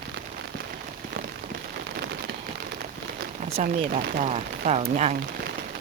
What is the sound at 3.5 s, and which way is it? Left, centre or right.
Speech, right.